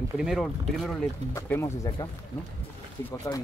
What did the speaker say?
Primero le vemos desde acá, ¿no? Sin cortar.